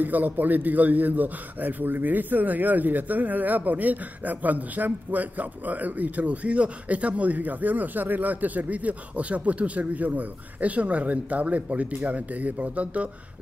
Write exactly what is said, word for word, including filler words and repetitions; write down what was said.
Con los políticos diciendo, el ministro, el director general poniendo, cuando se han introducido estas modificaciones, o se ha arreglado este servicio o se ha puesto un servicio nuevo. Eso no es rentable políticamente y por lo tanto.